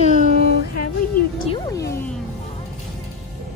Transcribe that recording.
How are you doing?